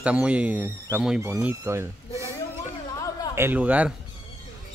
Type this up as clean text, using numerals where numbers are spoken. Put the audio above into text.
Está muy bonito el lugar.